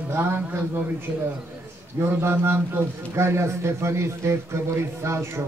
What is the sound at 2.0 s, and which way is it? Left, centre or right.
A man's voice, right.